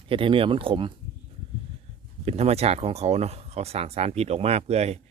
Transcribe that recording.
เฮ็ดให้เนื้อมันขม เป็นธรรมชาติของเขาเนาะเขาสร้างสารพิษออกมาเพื่อ